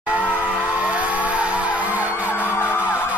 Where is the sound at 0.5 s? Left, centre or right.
Centre.